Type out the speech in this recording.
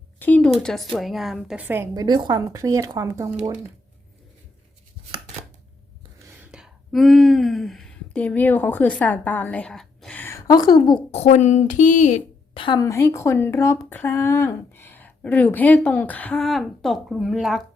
ที่ดูจะสวยงามแต่แฝงไปด้วยความเครียดความกังวล Devil เขาคือซาตานเลยค่ะ เขาคือบุคคลที่ทำให้คนรอบข้าง หรือเพศตรงข้ามตกหลุมรัก